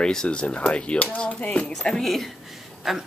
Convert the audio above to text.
Braces and high heels. No, thanks. I mean, I'm